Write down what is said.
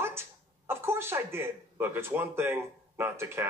What? Of course I did. Look, it's one thing not to catch.